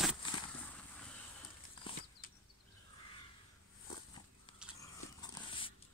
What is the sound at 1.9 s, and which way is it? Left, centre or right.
Bird flight, centre.